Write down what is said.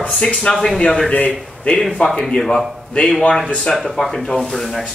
6-0 the other day. They didn't fucking give up. They wanted to set the fucking tone for the next.